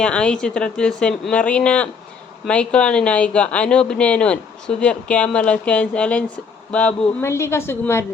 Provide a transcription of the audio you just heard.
ഈ ചിത്രത്തിൽ മെറീന മൈക്കിളാണ് നായിക. അനൂപ് മേനോൻ, സുധീർ ക്യാമറ, അലൻസ് ബാബു, മല്ലിക സുകുമാരൻ.